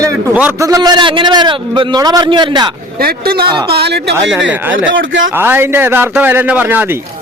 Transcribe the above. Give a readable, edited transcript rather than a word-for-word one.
പുറത്തുനിന്നുള്ളവര് അങ്ങനെ നുണ പറഞ്ഞു വരണ്ട. 8 4 പാലിട്ട് അതിന്റെ യഥാർത്ഥ വില തന്നെ പറഞ്ഞാ മതി.